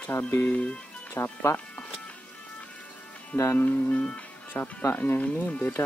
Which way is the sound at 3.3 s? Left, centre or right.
Left.